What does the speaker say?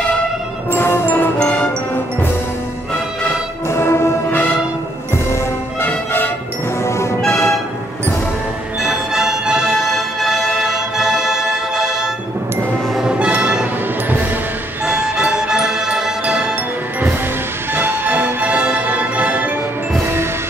(no speech)